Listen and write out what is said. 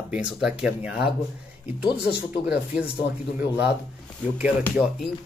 Bênção. Está aqui a minha água e todas as fotografias estão aqui do meu lado. E eu quero aqui, ó,